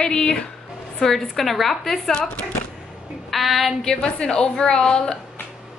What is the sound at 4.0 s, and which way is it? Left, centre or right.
A woman's voice, left.